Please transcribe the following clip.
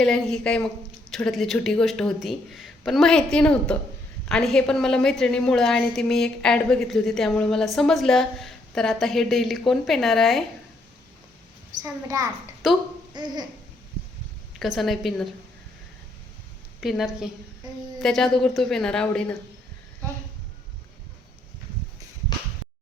आणि ही काय मग छोट्यातली छोटी गोष्ट होती, पण माहिती नव्हतं. आणि हे पण मला मैत्रिणीमुळं आणि ती मी एक ॲड बघितली होती, त्यामुळं मला समजलं. तर आता हे डेली कोण पिणार आहे? सम्राट. तू? कसं नाही पिणार? पिणार की त्याच्या अगोदर तू पिणार आवडीनं.